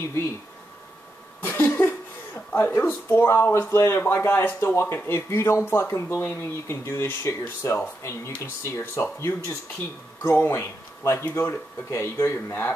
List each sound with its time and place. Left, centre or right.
1.4 s music: left
2.8 s speech: left